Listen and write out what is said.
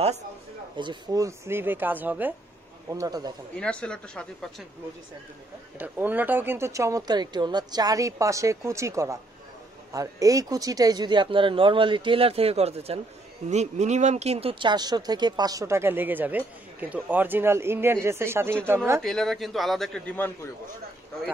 এই যে ফুল স্লিভে কাজ হবে। ওড়নাটা দেখেন, ইনার সেলারটার সাথে পাচ্ছেন গ্লোজি সেন্টিমিটার। এটার ওড়নাটাও কিন্তু চমৎকার একটি ওড়না, চারিপাশে কুচি করা। আর এই কুচিটাই যদি আপনারা নর্মালি টেলার থেকে করতে চান মিনিমাম কিন্তু 400 থেকে 500 টাকা লেগে যাবে, কিন্তু অরিজিনাল ইন্ডিয়ান ড্রেসের সাথে কিন্তু আমরা টেলাররা কিন্তু আলাদা একটা ডিমান্ড করে বসে।